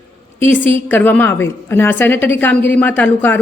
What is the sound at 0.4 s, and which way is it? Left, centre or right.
A woman's voice, centre.